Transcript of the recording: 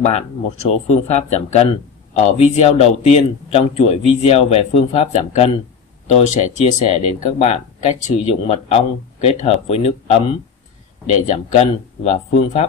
Bạn một số phương pháp giảm cân. Ở video đầu tiên trong chuỗi video về phương pháp giảm cân, tôi sẽ chia sẻ đến các bạn cách sử dụng mật ong kết hợp với nước ấm để giảm cân và phương pháp.